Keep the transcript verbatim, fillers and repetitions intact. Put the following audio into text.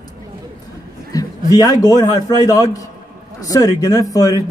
Vi jeg går herfra i dag sørgende for.